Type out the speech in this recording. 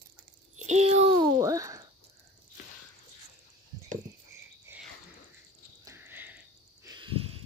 Ew.